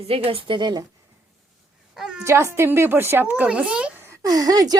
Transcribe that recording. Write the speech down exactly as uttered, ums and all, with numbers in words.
Size gösterelim. Justin Bieber şapkamız.